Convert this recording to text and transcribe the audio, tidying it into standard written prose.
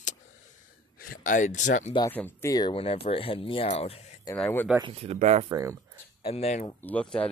I jumped back in fear whenever it had meowed, and I went back into the bathroom, and then looked at